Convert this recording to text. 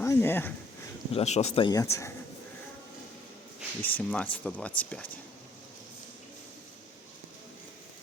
А ні, вже що стається. 18:25.